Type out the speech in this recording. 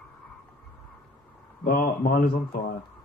Oh, mine is on fire.